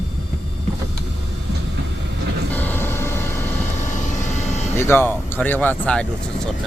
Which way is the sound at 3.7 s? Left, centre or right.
Left.